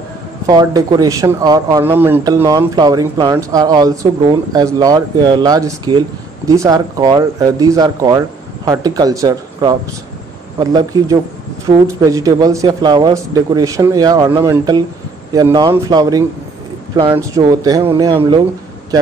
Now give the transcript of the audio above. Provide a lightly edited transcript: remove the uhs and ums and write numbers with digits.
For decoration or ornamental non flowering plants are also grown as large scale. These are called horticulture crops. मतलब कि जो fruits, vegetables या flowers, decoration या ornamental या non flowering plants जो होते हैं उन्हें हम लोग क्या